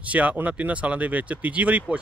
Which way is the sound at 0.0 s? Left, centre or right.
Right.